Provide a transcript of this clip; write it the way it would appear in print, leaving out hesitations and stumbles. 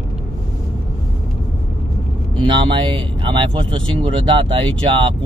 Am mai fost o singură dată aici acum.